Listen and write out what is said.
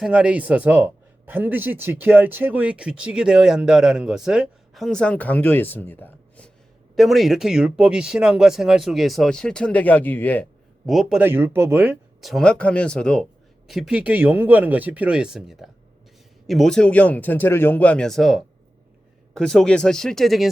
생활에 있어서 반드시 지켜야 할 최고의 규칙이 되어야 한다라는 것을 항상 강조했습니다. 때문에 이렇게 율법이 신앙과 생활 속에서 실천되게 하기 위해 무엇보다 율법을 정확하면서도 깊이 있게 연구하는 것이 필요했습니다. 이 모세오경 전체를 연구하면서 그 속에서 실제적인